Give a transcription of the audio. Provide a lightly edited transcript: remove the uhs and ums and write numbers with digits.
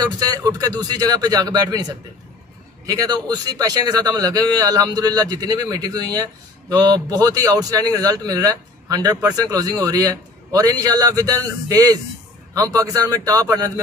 उठ के दूसरी जगह पे जाकर बैठ भी नहीं सकते, ठीक है। तो उसी पैशन के साथ हम लगे हुए हैं। अल्हम्दुलिल्लाह जितनी भी मीटिंग्स हुई हैं तो बहुत ही आउटस्टैंडिंग रिजल्ट मिल रहा है, 100% क्लोजिंग हो रही है और इंशाल्लाह with in days हम पाकिस्तान में टॉप अर्नर्स में।